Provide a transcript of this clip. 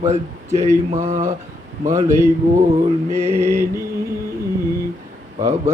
பச்சை மா மலை போல் மேனி.